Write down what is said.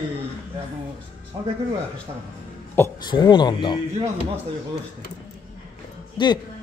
300キロぐらい走ったのかな。あ、そうなんだ。ジュランのマスターよこして。で。